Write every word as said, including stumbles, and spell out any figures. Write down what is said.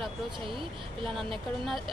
Approach అయ్యి ఇలా నన్ను ఎక్కడున్నా.